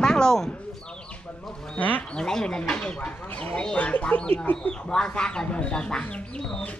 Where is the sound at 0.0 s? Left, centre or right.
Centre.